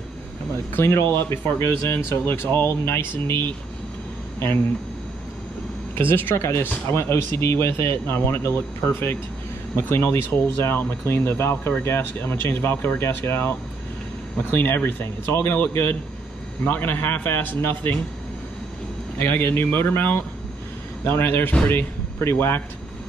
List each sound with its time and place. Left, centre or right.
0.7 s speech: left
5.9 s speech: left
7.0 s speech: left
9.8 s speech: left
10.6 s speech: left
12.2 s speech: left
13.0 s speech: left
14.5 s a man's voice: left
19.1 s a man's voice: left